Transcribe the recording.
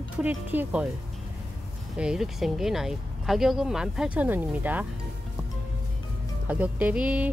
프리티걸. 네, 이렇게 생긴 아이. 가격은 18,000원입니다. 가격 대비.